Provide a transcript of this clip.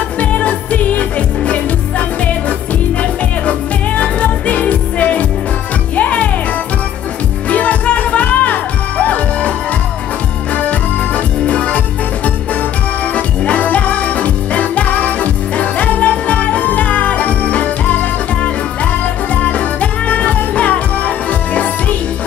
Pero sigue, que luz me cine, mero me lo dice. Yeah! ¡Viva Carnaval! La la la la la la la la la la la la la la la. Que sí.